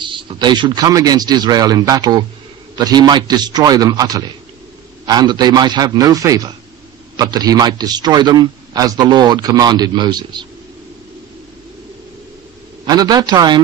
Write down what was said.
That they should come against Israel in battle, that he might destroy them utterly, and that they might have no favor, but that he might destroy them as the Lord commanded Moses. And at that time